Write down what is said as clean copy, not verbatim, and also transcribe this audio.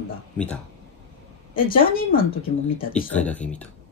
だ。見た。え、ジャーニーマンの時も見たでしょ？一回だけ見た。